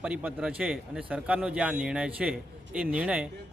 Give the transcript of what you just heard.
પરિપત્ર છે અને સરકારનો જે આ નિર્ણય છે એ નિર્ણય.